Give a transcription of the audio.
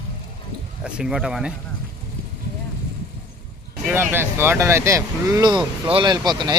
సింగోటం అని. చూడండి friends, water అయితే ఫుల్ ఫ్లోలో వెళ్ళిపోతున్నాయి.